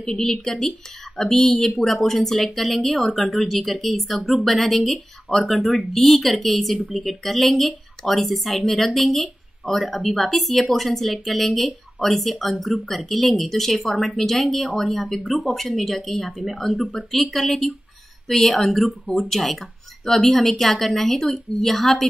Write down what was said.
Delete कर दी। अभी ये पूरा पोर्शन सिलेक्ट कर लेंगे और कंट्रोल जी करके इसका ग्रुप बना देंगे और कंट्रोल डी करके इसे डुप्लीकेट कर लेंगे और इसे साइड में रख देंगे। और अभी वापस ये पोर्शन सिलेक्ट कर लेंगे और इसे अनग्रुप करके लेंगे। तो शेप फॉर्मेट में जाएंगे और यहाँ पे ग्रुप ऑप्शन में जाके यहाँ पे मैं अनग्रुप पर क्लिक कर लेती हूँ, तो ये अनग्रुप हो जाएगा। तो अभी हमें क्या करना है, तो यहाँ पे